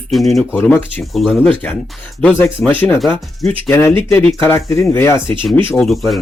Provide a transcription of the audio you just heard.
Üstünlüğünü korumak için kullanılırken, Deus Ex Machina'da güç genellikle bir karakterin veya seçilmiş oldukları.